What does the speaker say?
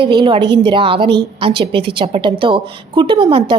వేలు అడిగిందిరా అవని అని చెప్పేసి చెప్పటంతో కుటుంబం అంతా.